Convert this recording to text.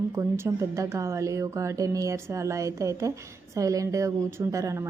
కొంచెం పెద్దగా కావాలి, ఒక 10 ఇయర్స్ అలా అయితే సైలెంట్గా కూర్చుంటారు అనమాట.